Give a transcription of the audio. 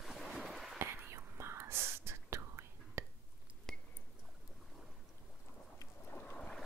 And you must do it.